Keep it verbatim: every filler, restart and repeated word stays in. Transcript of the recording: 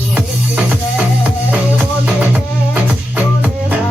Берегом іде.